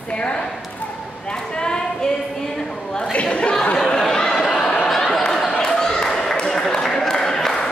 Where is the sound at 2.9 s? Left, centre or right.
Left.